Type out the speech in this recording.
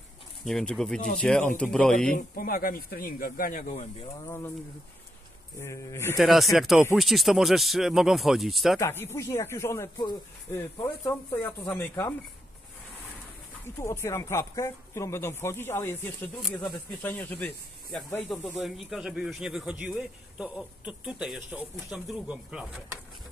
Nie wiem, czy go widzicie, on tu broi. Pomaga mi w treningach, gania gołębie. I teraz jak to opuścisz, to mogą wchodzić, tak? Tak, i później jak już one polecą, to ja to zamykam. I tu otwieram klapkę, którą będą wchodzić, ale jest jeszcze drugie zabezpieczenie, żeby jak wejdą do gołębnika, żeby już nie wychodziły, to tutaj jeszcze opuszczam drugą klapę.